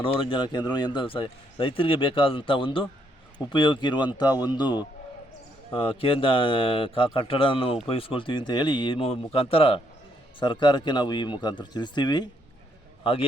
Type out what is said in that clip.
ಮನೋರಂಜನಾ ಕೇಂದ್ರ ಎಂದು ರೈತರಿಗೆ ಬೇಕಾದಂಥ ಒಂದು ಉಪಯೋಗಕ್ಕಿರುವಂಥ ಒಂದು ಕೇಂದ್ರ ಕಟ್ಟಡವನ್ನು ಉಪಯೋಗಿಸ್ಕೊಳ್ತೀವಿ ಅಂತ ಹೇಳಿ ಈ ಮುಖಾಂತರ ಸರ್ಕಾರಕ್ಕೆ ನಾವು ಈ ಮುಖಾಂತರ ತಿಳಿಸ್ತೀವಿ. ಹಾಗೆ.